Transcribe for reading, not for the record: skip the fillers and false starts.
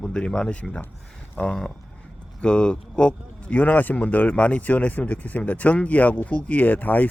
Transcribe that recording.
분들이 많으십니다. 꼭 유능하신 분들 많이 지원했으면 좋겠습니다. 전기하고 후기에 다.